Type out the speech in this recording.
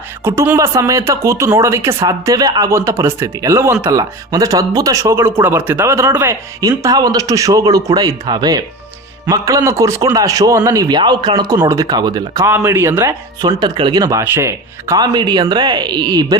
ಕುಟುಂಬ ಸಮೇತ ಕೂತು ನೋಡೋದಕ್ಕೆ ಸಾಧ್ಯವೇ ಆಗುವಂಥ ಪರಿಸ್ಥಿತಿ. ಎಲ್ಲವೂ ಅಂತಲ್ಲ, ಒಂದಷ್ಟು ಅದ್ಭುತ ಶೋಗಳು ಕೂಡ ಬರ್ತಿದ್ದಾವೆ. ಅದರ ನಡುವೆ ಇಂತಹ ಒಂದಷ್ಟು ಶೋಗಳು ಕೂಡ ಇದ್ದಾವೆ. ಮಕ್ಕಳನ್ನು ಕೂರಿಸ್ಕೊಂಡು ಆ ಶೋ ಅನ್ನು ನೀವು ಯಾವ ಕಾರಣಕ್ಕೂ ನೋಡೋದಕ್ಕಾಗೋದಿಲ್ಲ. ಕಾಮಿಡಿ ಅಂದರೆ ಸೊಂಟದ ಕೆಳಗಿನ ಭಾಷೆ, ಕಾಮಿಡಿ ಅಂದರೆ ಈ.